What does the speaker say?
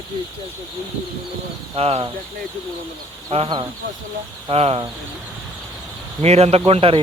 ఇచ్చేస్తే గుంజు 200, ఎట్లయితే 300. ఆహా. మీరు ఎంత కొంటారు?